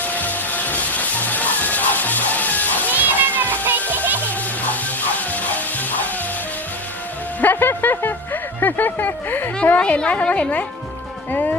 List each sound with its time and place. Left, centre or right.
0.0 s music: left
2.9 s water: right
3.8 s music: right
4.3 s music: left
7.4 s speech: left
9.7 s a woman's voice: left
11.3 s speech: left